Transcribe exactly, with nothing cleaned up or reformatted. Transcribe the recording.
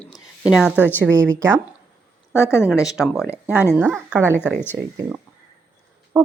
ഇതിനകത്ത് വെച്ച് വേവിക്കാം. അതൊക്കെ നിങ്ങളുടെ ഇഷ്ടം പോലെ. ഞാനിന്ന് കടലക്കറി വെച്ച് കഴിക്കുന്നു.